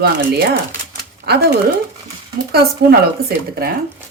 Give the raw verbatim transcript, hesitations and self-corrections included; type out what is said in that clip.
இல்லையா, அதை ஒரு முக்கால் ஸ்பூன் அளவுக்கு சேர்த்துக்கிறேன்.